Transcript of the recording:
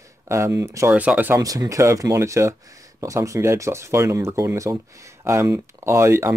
Sorry, a Samsung curved monitor, not Samsung Edge, that's the phone I'm recording this on. I am